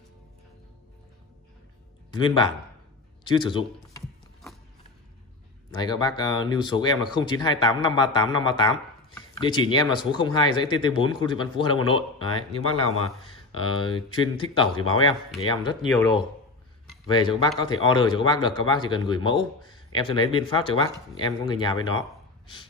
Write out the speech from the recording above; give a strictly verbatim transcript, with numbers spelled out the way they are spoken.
Nguyên bản chưa sử dụng. Đấy, các bác uh, lưu số của em là không chín hai tám năm ba tám năm ba tám. Địa chỉ nhà em là số không hai dãy T T bốn khu đô thị Văn Phú, Hà Đông, Hà Nội. Đấy, nhưng bác nào mà uh, chuyên thích tẩu thì báo em, thì em rất nhiều đồ về cho các bác có thể order cho các bác được. Các bác chỉ cần gửi mẫu, em sẽ lấy bên Pháp cho các bác, em có người nhà bên đó.